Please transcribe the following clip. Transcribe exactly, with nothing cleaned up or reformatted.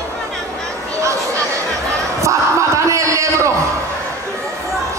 Fatma Daniel Lebro.